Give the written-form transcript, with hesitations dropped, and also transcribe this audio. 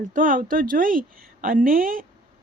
આવતો જોઈ અને.